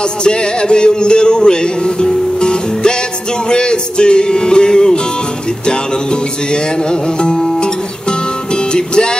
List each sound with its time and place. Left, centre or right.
0.0 s music: left